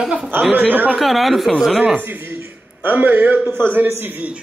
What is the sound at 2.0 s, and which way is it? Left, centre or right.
Speech, right.